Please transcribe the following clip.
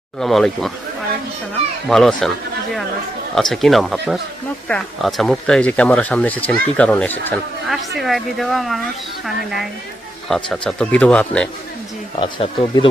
আসসালামু আলাইকুম। ওয়ালাইকুম সালাম। ভালো আছেন? জি, ভালো আছি। আচ্ছা, কি নাম আপনার? মুক্তা। আচ্ছা মুক্তা, এই যে ক্যামেরার সামনে এসেছেন, কি কারণে এসেছেন? আসছি ভাই, বিধবা মানুষ, স্বামী নাই। আচ্ছা আচ্ছা, তো বিধবা আপনি? জি। আচ্ছা, তো বিধবা।